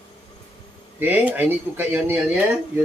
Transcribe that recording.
Okay, I need to cut your nail, yeah? Your